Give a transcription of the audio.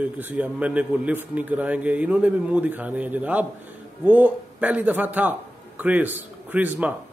किसी MNA को lift नहीं कराएंगे। इन्होंने भी मुंह दिखाने हैं जनाब। वो पहली दफा था क्रेज, क्रिज्मा।